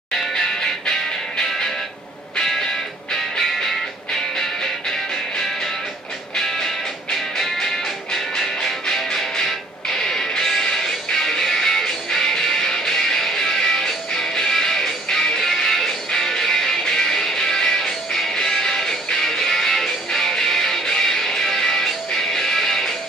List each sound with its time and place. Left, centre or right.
3.3 s music: centre
7.3 s music: centre